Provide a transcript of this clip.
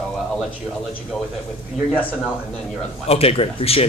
I'll let you go with it with your yes and no, and then your other one. Okay, great. Appreciate it.